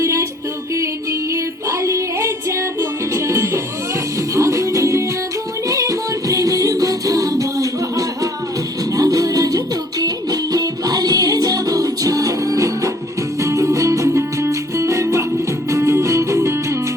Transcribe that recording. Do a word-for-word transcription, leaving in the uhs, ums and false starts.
রাজ তোকে নিয়ে পালিয়ে যাব চল। ফাগুনের আগুনে মন প্রেমের কথা বল, নাগরাজ তোকে নিয়ে পালিয়ে যাব চল।